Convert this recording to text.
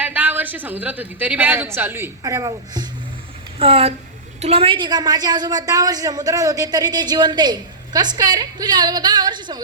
10 वर्ष समुद्रात होती तरी बी अजून चालू आहे. अरे बाबू, तुला माहिती आहे का, माझे आजोबा 10 वर्ष समुद्रात होते तरी ते जिवंत आहे. कस काय रे? तुझ्या आजोबा 10 वर्ष समुद्रात.